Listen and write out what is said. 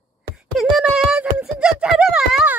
괜찮아요. 정신 좀 차려봐요.